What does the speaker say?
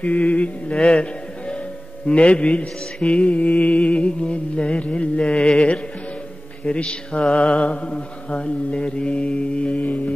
Güller, ne bilsin eller eller perişan halleri.